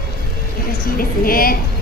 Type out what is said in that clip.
よろしいですね。